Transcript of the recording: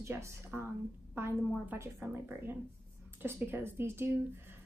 Suggest buying the more budget-friendly version, just because these do